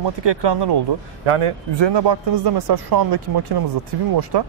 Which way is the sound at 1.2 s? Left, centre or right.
Right.